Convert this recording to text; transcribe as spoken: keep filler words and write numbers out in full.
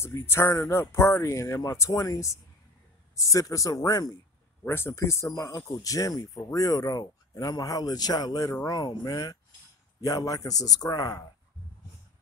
To be turning up, partying in my twenties, sipping some Remy. Rest in peace to my Uncle Jimmy, for real though. And I'ma holler at y'all later on, man. Y'all like and subscribe.